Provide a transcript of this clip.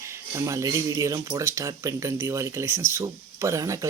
நம்ம ஆல்ரெடி வீடியோலாம் போட ஸ்டார்ட் பண்ணிட்டோம். தீபாவளி கலெக்ஷன் சூப்பரான.